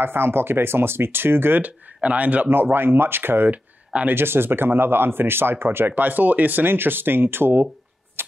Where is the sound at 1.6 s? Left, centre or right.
Right.